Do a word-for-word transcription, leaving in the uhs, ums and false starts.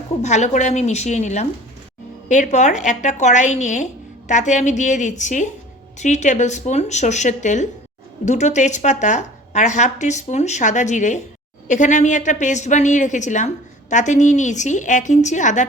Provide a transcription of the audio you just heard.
খুব ভালো করে আমি মিশিয়ে নিলাম। এরপর একটা কড়াই নিয়ে তাতে আমি দিয়ে দিচ্ছি three table spoon সর্ষের তেল, দুটো তেজপাতা আর হাফ টিস্পুন সাদা জিরে। এখানে আমি একটা পেস্ট বানিয়ে রেখেছিলাম, তাতে নিয়ে নিয়েছি এক ইঞ্চি আদা।